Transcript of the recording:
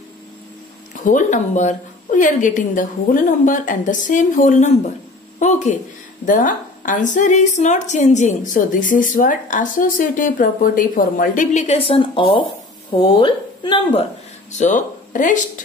whole number, we are getting the whole number and the same whole number. Okay, the answer is not changing. So this is what associative property for multiplication of whole number. So rest.